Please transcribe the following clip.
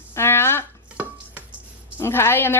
All right. Okay, and